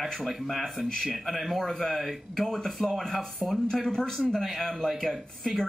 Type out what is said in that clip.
Actual like math and shit. And I'm more of a go with the flow and have fun type of person than I am like a figure